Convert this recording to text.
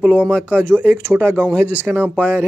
पुलवामा का जो एक छोटा गांव है जिसका नाम पायर है।